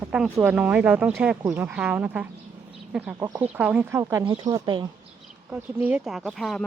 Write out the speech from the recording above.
ตั้งตัวน้อยเราต้องแช่ขุยมะพร้าวนะคะ นะคะ ก็คลุกเคล้าให้เข้ากันให้ทั่วแปลง ก็คลิปนี้ยะจ๋าก็พามา